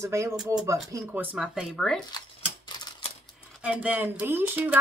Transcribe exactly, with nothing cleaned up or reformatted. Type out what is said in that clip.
Available, but pink was my favorite. And then these, you guys.